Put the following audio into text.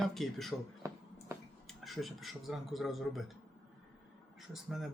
І пішов. Що ж я пішов зранку зразу робити? Щось в мене.